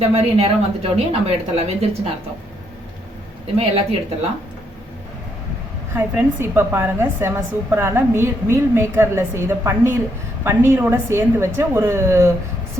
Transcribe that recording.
இந்த மாதிரி நேரம் வந்துட்டோடனே நம்ம எடுத்துடலாம். வெந்துருச்சுன்னு அர்த்தம். இதுமாதிரி எல்லாத்தையும் எடுத்துடலாம். ஹாய் ஃப்ரெண்ட்ஸ், இப்போ பாருங்கள், செம சூப்பரான மீல் மேக்கரில் செய்த பன்னீரோடு சேர்ந்து வச்ச ஒரு